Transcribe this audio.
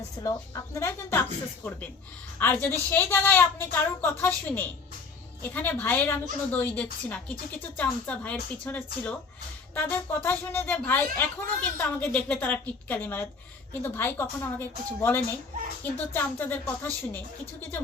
ছিল, আপনারাই কিন্তু আফসোস করবেন। আর যদি সেই জায়গায় আপনি কারোর কথা শুনে, এখানে ভাইয়ের আমি কোনো দোষ দেখছি না, কিছু কিছু চামচা ভাইয়ের পিছনে ছিল, তাদের কথা শুনে যে ভাই এখনও কিন্তু আমাকে দেখলে তারা টিটকালি মারে, কিন্তু ভাই কখনো আমাকে কিছু বলেনি, কিন্তু চামচাদের কথা শুনে কিছু কিছু।